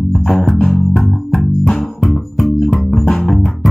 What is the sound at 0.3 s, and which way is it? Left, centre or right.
Music, centre.